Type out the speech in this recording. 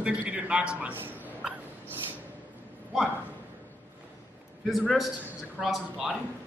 Things we can do to maximize it. One, if his wrist is across his body,